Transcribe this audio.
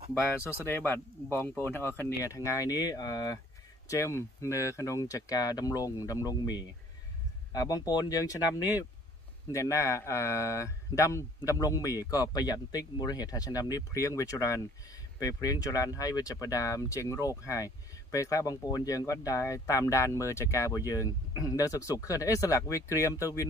បាទសួស្តីបាទបងប្អូនទាំងអស់គ្នាថ្ងៃនេះអឺជេមនៅក្នុងចការដំឡូងមីបងប្អូនយើងឆ្នាំនេះអ្នកណាដាំដំឡូងមីក៏ប្រយ័ត្នបន្តិចមូលហេតុថាឆ្នាំនេះភ្លៀងវាច្រើនពេលភ្លៀងច្រើនហើយវាចាប់ផ្ដើមចេញរោគហើយពេលខ្លះបងប្អូនយើងក៏ដែលតាមដានមើលចការរបស់យើងនៅសុកសុកឃើញអេស្លាកវាក្រៀមទៅវា។